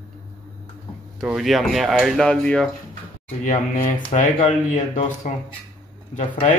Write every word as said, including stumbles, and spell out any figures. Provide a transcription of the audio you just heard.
तो ये हमने ऑयल डाल दिया, तो ये हमने फ्राई कर लिया दोस्तों। जब फ्राई।